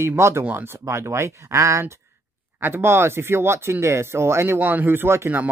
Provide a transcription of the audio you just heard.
The modern ones, by the way. And Adamaris, if you're watching this, or anyone who's working at